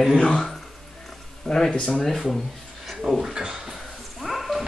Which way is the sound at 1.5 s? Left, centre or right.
Centre.